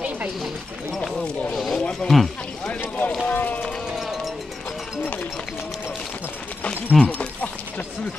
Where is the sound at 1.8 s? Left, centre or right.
Centre.